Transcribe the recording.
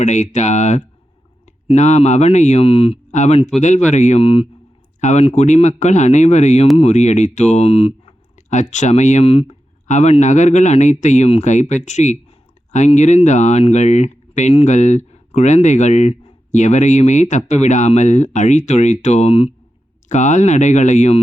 ஒப்படைத்தார். நாம் அவனையும் அவன் புதல்வரையும் அவன் குடிமக்கள் அனைவரையும் முறியடித்தோம். அச்சமயம் அவன் நகர்கள் அனைத்தையும் கைப்பற்றி அங்கிருந்த ஆண்கள், பெண்கள், குழந்தைகள் எவரையுமே தப்பவிடாமல் அழித்தொழித்தோம். கால்நடைகளையும்.